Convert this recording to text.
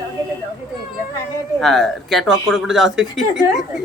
হ্যাঁ, ক্যাটওয়াক করে করে যাও দেখি।